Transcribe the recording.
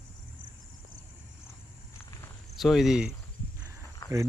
So ఇది red.